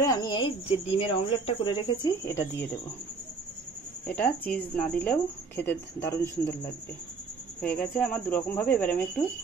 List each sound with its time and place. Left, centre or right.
0.0 s speech: centre
2.2 s speech: centre
4.1 s speech: centre
7.6 s speech: centre